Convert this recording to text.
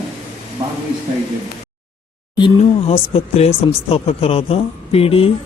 ಭಾಗವಹಿಸ್ತಾ ಇದ್ದೇನೆ. ಇನ್ನು ಆಸ್ಪತ್ರೆ ಸಂಸ್ಥಾಪಕರಾದ ಪಿ.ಡಿ.